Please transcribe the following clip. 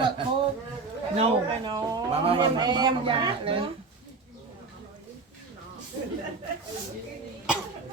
No. มา มา มา มา มา เลย.